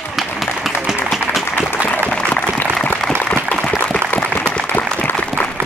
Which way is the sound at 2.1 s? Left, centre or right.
Left.